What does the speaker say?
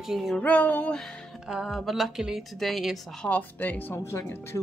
In a row, but luckily today is a half day, so I'm working at 2